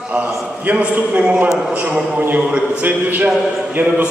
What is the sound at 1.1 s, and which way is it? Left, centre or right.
Speech, right.